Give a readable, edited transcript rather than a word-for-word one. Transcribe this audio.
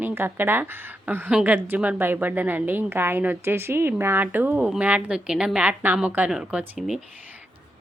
ఇంకా అక్కడ గజ్జుమని భయపడ్డానండి. ఇంకా ఆయన వచ్చేసి మ్యాట్ తొక్కిండు. మ్యాట్ నా ముఖాన్ని వచ్చింది.